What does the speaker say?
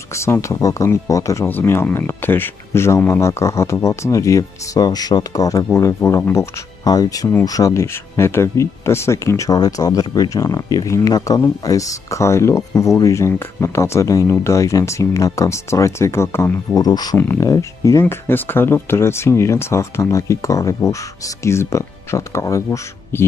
20 թվականի պատերազմի ամենաթեժ ժամանակահատվածն էր եւ սա շատ կարեւոր է, որ ամբողջ հայությունը ուշադիր հետևի, տեսեք ինչ արեց Ադրբեջանը։ Եւ հիմնականում այս քայլով, որ իրենք մտածել էին ու դա իրենց հիմնական ստրատեգական որոշումն էր, իրենք այս քայլով դրեցին իրենց հաղթանակի կարևոր սկիզբը, շատ կարևոր։